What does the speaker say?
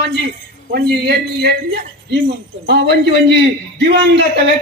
ಒಂಜಿ ಒಂಜಿ ಒಂಜಿ ಒಂಜಿ ದಿವಂಗತ.